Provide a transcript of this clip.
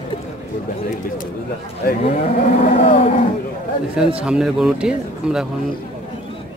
দেখছেন সামনের গরুটি আমরা এখন।